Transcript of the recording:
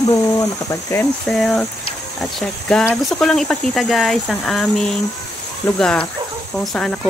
Nakapag-cream silk. At saka, gusto ko lang ipakita guys ang aming lugar kung saan ako.